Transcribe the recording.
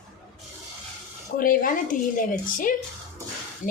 குறைவான தீயில வச்சு.